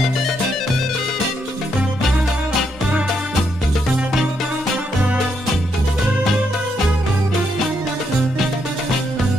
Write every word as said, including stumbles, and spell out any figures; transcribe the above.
(no speech)